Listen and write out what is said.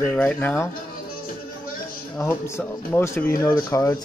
Right now. I hope most of you know the cards.